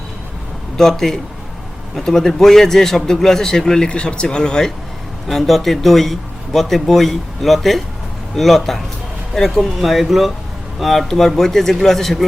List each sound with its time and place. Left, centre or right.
0.8 s a man's voice: centre
3.8 s speech: left
5.3 s speech: centre